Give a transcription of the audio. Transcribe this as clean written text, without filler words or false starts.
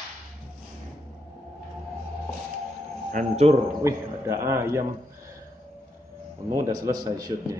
Hancur. Wih, ada ayam. Untung udah selesai shootnya.